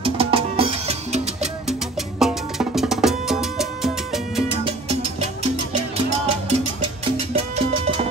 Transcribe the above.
(no speech)